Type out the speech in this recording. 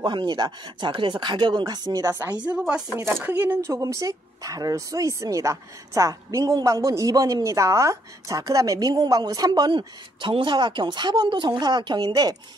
합니다. 자, 그래서 가격은 같습니다. 사이즈도 같습니다. 크기는 조금씩 다를 수 있습니다. 자, 민공방분 2번입니다. 자, 그 다음에 민공방분 3번 정사각형, 4번도 정사각형인데